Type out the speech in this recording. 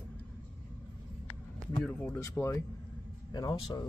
Beautiful display. And also,